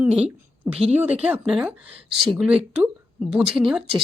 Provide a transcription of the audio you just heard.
নেই, ভিডিও দেখে আপনারা সেগুলো একটু বুঝে নেওয়ার চেষ্টা।